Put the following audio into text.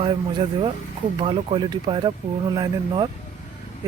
পায়ে মোজা দেওয়া, খুব ভালো কোয়ালিটি পায়রা, পুরোনো লাইনের নর।